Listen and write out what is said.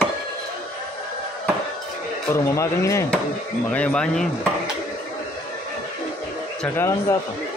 Oh, rumah makan ini, makanya banyak. Cakalang ka apa?